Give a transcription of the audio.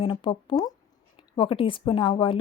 మినపప్పు, 1 tea spoon ఆవాలు.